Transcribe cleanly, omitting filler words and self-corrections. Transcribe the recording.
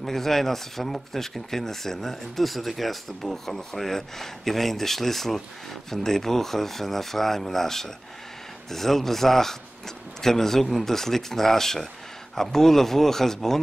מען געזען אז ס'פארמאגט נישט קיין קנאה שנאה, און דאס איז די גרעסטע ברכה לכאורה געווען די שליסל פון די ברכה פון אפרים מנשה. די זעלבע זאך קען מען זאגן דאס ליגט אין רש"י, הבא לברך את בניו.